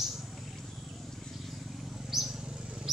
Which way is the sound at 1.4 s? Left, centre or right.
Centre.